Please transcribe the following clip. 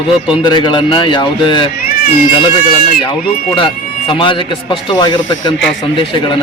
ಯಾವುದೋ ತೊಂದರೆಗಳನ್ನು, ಯಾವುದೇ ಗಲಭೆಗಳನ್ನು, ಯಾವುದೂ ಕೂಡ ಸಮಾಜಕ್ಕೆ ಸ್ಪಷ್ಟವಾಗಿರತಕ್ಕಂಥ ಸಂದೇಶಗಳನ್ನು.